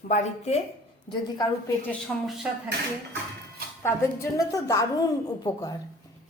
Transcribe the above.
বাড়িতে যদি কারো পেটের সমস্যা থাকে তাদের জন্য তো দারুণ উপকার।